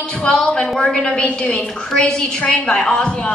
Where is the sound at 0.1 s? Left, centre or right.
Left.